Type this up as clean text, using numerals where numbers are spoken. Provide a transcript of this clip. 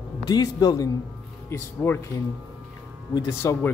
This building is working with the software